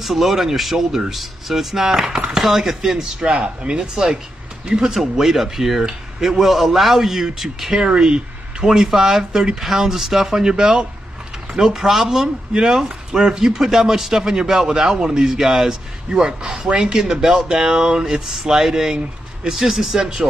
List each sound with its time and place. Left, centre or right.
0.0 s speech: centre
3.3 s speech: right; by 7.7 s centre
7.7 s speech: centre
8.7 s speech: centre
16.5 s speech: right
16.8 s speech: centre